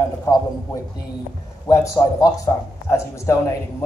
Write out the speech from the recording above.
A problem with the website of Oxfam as he was donating.